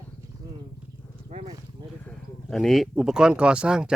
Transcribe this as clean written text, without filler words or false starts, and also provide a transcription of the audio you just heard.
ไม่ได้ส่งคืน อันนี้อุปกรณ์ก่อสร้าง